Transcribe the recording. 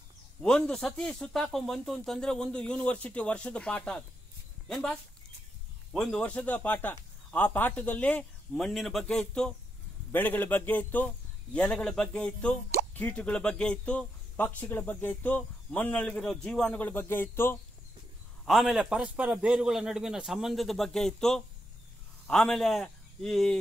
ಒಂದು ಸತಿ ಸುತ್ತಾಕೊಂಡ್ ಬಂತು ಅಂತಂದ್ರೆ ಒಂದು ಯೂನಿವರ್ಸಿಟಿ ವರ್ಷದ ಪಾಠ ಅದು. ಏನ್ ಬಾಸ್, ಒಂದು ವರ್ಷದ ಪಾಠ. ಆ ಪಾಠದಲ್ಲಿ ಮಣ್ಣಿನ ಬಗ್ಗೆ ಇತ್ತು, ಬೆಳೆಗಳ ಬಗ್ಗೆ ಇತ್ತು, ಎಲೆಗಳ ಬಗ್ಗೆ ಇತ್ತು, ಕೀಟಗಳ ಬಗ್ಗೆ ಇತ್ತು, ಪಕ್ಷಿಗಳ ಬಗ್ಗೆ ಇತ್ತು, ಮಣ್ಣೊಳಗಿರೋ ಜೀವಾಣುಗಳ ಬಗ್ಗೆ ಇತ್ತು, ಆಮೇಲೆ ಪರಸ್ಪರ ಬೇರುಗಳ ನಡುವಿನ ಸಂಬಂಧದ ಬಗ್ಗೆ ಇತ್ತು, ಆಮೇಲೆ ಈ.